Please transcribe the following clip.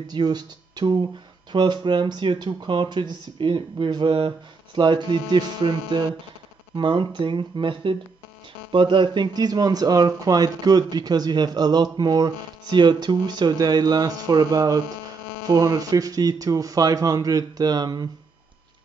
Used two 12 gram CO2 cartridges with a slightly different mounting method. But I think these ones are quite good because you have a lot more CO2, so they last for about 450 to 500.